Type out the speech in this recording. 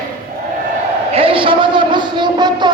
এই সমাজে মুসলিম, বৌদ্ধ।